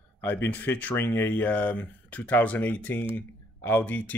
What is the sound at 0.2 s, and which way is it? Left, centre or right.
Speech, left.